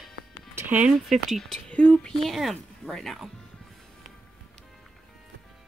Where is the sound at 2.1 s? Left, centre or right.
Centre.